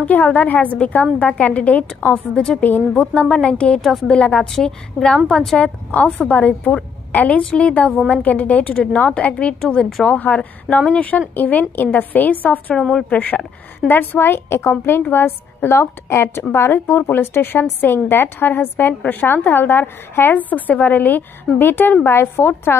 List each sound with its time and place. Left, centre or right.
0.0 s a woman's voice: left
2.3 s a woman's voice: centre
5.6 s a woman's voice: left
6.0 s a woman's voice: centre
6.3 s a woman's voice: left